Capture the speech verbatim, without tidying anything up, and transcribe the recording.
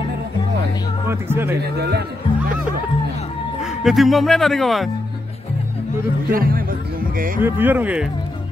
Oh, diksikane. Dadi momne tadi kok, Mas. Buyar buyar nggih.